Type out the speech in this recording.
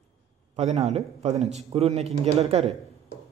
14, 15. குரு இன்னைக்கு இங்கெல்லாம் இருக்கார்.